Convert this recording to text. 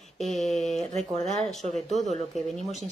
Recordar sobre todo lo que venimos